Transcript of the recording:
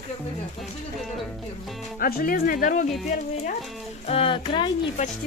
От железной дороги первый ряд, крайний почти.